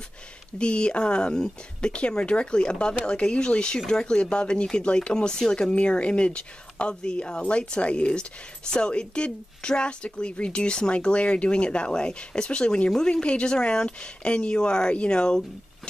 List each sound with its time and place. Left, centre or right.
0.6 s speech: left